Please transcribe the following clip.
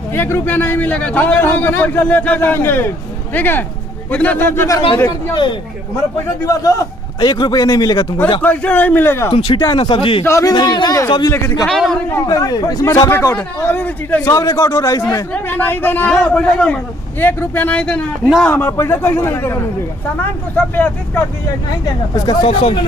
1 रुपया नहीं मिलेगा, जो करना होगा ना पैसा लेकर जाएंगे। ठीक है, इतना सब्जी बर्बाद कर दिया। हमारा पैसा दिवा दो। 1 रुपया नहीं मिलेगा तुमको। जाओ। कैसे नहीं मिलेगा? तुम छीटा है ना सब्जी? अभी नहीं सब्जी लेके दिखा। इसमें सब रिकॉर्ड है, अभी भी चीटेंगे। सब रिकॉर्ड हो रहा है इसमें। 1 रुपया नहीं देना है, पैसा 1 रुपया नहीं देना है। ना, हमारा पैसा कैसे नहीं देगा? सामान को सब व्यवस्थित कर दीजिए, नहीं देगा। इसका सब।